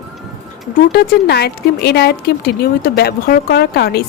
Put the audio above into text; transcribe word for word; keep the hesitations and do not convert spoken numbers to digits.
গ্লুটাজেন night cream, এই night ক্রিমটি নিয়মিত ব্যবহার করার কারণে।